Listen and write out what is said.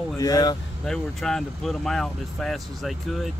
And they were trying to put them out as fast as they could.